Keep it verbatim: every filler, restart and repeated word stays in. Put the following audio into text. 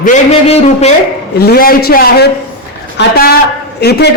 वेगवेगळी रूपे लिहायची आहेत. आता इथे.